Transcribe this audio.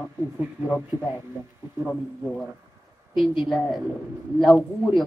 un futuro più bello, un futuro migliore. Quindi l'augurio.